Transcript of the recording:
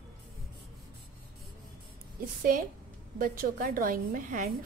इससे बच्चों का ड्राइंग में हैंड